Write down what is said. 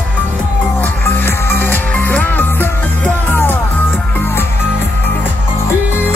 Красота!